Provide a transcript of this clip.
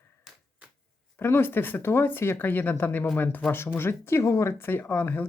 Приносьте в ситуацію, яка є на даний момент в вашому житті, говорить цей ангел.